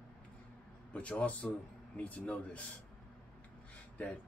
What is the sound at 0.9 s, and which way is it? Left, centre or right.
Speech, left.